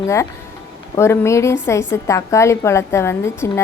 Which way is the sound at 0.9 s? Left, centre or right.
Centre.